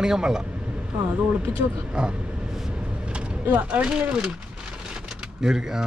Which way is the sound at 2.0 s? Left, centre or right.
Right.